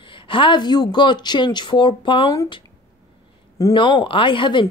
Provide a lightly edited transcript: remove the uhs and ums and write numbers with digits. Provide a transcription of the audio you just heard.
Have you got change for pound? No, I haven't.